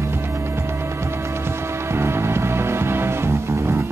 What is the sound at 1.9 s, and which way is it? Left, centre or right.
Music, right.